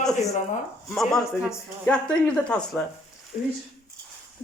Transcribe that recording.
Bakıyor ana. Mama Yattığın yerde tasla. Hiç.